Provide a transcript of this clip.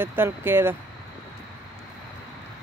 Qué tal queda.